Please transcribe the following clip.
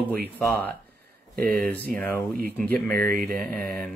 Thought is, you know, you can get married and